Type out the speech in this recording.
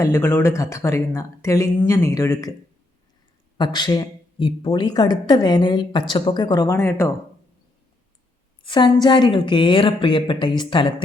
കല്ലുകളോട് കഥ പറയുന്ന തെളിഞ്ഞ നീരൊഴുക്ക്. പക്ഷേ ഇപ്പോൾ ഈ കടുത്ത വേനലിൽ പച്ചപ്പൊക്കെ കുറവാണ് കേട്ടോ. സഞ്ചാരികൾക്ക് ഏറെ പ്രിയപ്പെട്ട ഈ സ്ഥലത്തെ.